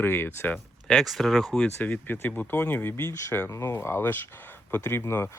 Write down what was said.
Криється. Екстра рахується від 5 бутонів і більше, ну але ж потрібно.